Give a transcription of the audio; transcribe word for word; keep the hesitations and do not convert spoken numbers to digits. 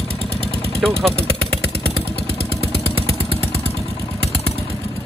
Chú không.